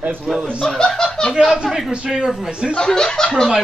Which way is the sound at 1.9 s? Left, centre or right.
Right.